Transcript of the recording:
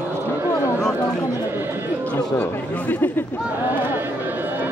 向こうのカメラ。そう。